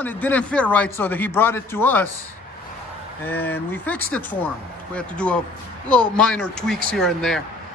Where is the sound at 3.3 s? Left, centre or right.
Centre.